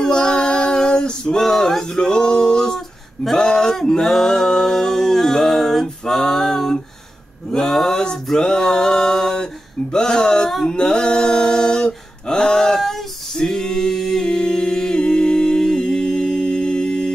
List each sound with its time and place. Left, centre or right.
0.0 s female singing: centre
3.3 s male singing: centre
7.5 s a capella: centre
10.6 s a sound: centre